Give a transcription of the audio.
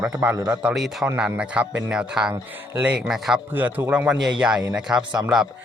รัฐบาลหรือลอตเตอรี่เท่านั้นนะครับ เป็นแนวทางเลขนะครับ เพื่อถูกรางวัลใหญ่ๆนะครับสำหรับ